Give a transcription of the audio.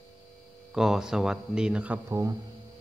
ก็สวัสดีนะครับผม